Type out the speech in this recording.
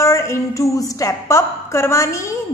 Into step up કરવાની.